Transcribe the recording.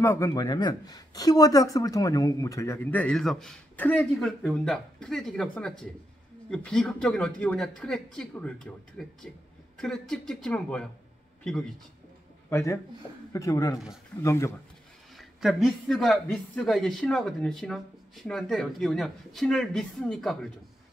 마지막은 뭐냐면 키워드 학습을 통한 영어 공부 전략인데, 예를 들어서 tragic을 외운다. Tragic이라고 써놨지. 이거 비극적인 어떻게 외우냐? Tragic으로 이렇게 외워. Tragic. Tragic 찍찍 뭐야? 비극이지. 말돼요? 이렇게 외우라는 거야. 넘겨봐. 자, myth가 이게 신화거든요. 신화. 신화인데 어떻게 외우냐? 신을 믿습니까? 그러죠.